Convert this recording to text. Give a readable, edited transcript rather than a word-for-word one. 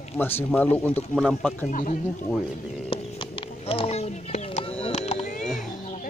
Masih malu untuk menampakkan dirinya. Wih.